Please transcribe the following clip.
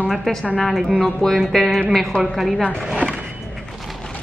Son artesanales, no pueden tener mejor calidad.